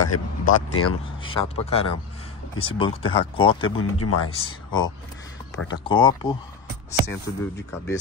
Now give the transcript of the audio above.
Batendo, chato pra caramba. Esse banco terracota é bonito demais. Ó, porta-copo, centro de cabeça.